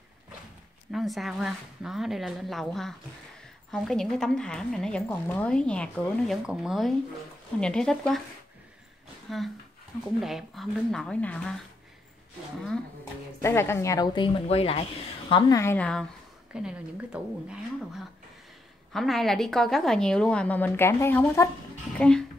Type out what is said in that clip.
Nó làm sao ha? Nó đây là lên lầu ha. Không, những cái tấm thảm này nó vẫn còn mới, nhà cửa nó vẫn còn mới. Mình nhìn thấy thích quá ha, nó cũng đẹp, không đến nỗi nào ha. Đó. Đây là căn nhà đầu tiên mình quay lại. Hôm nay là cái này là những cái tủ quần áo rồi ha. Hôm nay là đi coi rất là nhiều luôn rồi mà mình cảm thấy không có thích. Cái.